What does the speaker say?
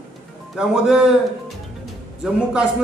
त्यामध्ये जम्मू काश्मीर.